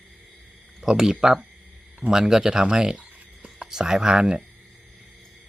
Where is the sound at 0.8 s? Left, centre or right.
Centre.